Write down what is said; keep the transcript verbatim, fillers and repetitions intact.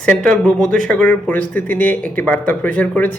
Central ভূমধ্যসাগরের পরিস্থিতি নিয়ে একটি বার্তা প্রচার করেছে।